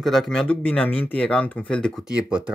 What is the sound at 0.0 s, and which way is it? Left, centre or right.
Speech, centre.